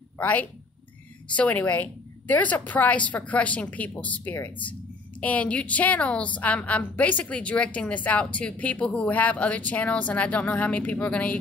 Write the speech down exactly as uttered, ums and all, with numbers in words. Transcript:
Right? So anyway, there's a price for crushing people's spirits. And you channels, I'm, I'm basically directing this out to people who have other channels, and I don't know how many people are gonna